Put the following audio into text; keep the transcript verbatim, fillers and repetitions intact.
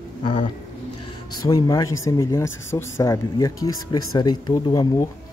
À sua imagem e semelhança sou sábio, e aqui expressarei todo o amor.